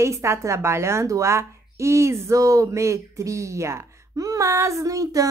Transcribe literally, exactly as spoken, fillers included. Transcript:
Está trabalhando a isometria. Mas, no entanto,